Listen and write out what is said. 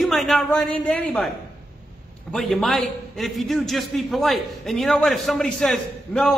You might not run into anybody, but you might. And if you do, just be polite. And you know what? If somebody says, no,